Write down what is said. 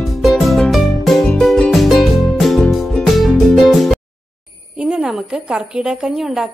ഇന്ന് നമുക്ക് കർക്കിടകക്കഞ്ഞി.